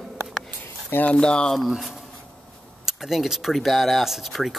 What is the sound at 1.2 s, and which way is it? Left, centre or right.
Speech, centre.